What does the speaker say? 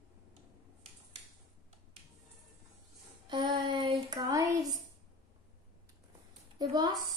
Guys, the boss.